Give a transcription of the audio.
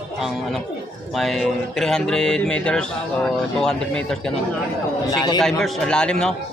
Ang ano, may 300 meters o 200 meters ganun. Seiko Divers, ang lalim, no?